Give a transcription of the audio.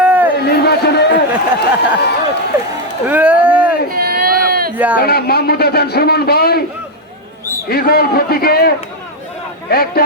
এই নির্বাচনে জনাব মাহমুদ হাসান সুমন ভাই ইগল প্রতীকে একটা।